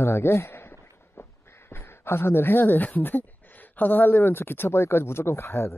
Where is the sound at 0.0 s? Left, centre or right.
Left.